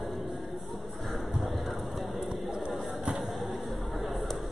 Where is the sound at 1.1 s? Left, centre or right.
Centre.